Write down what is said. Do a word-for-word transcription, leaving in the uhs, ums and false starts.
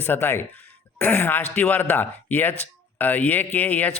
दिसत आहे. Ashti Wardha H A K H.